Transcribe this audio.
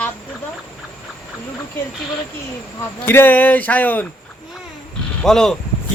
Ludo খেলছি বলে কি ভাবনা? কিরে এই সায়ন, বলো।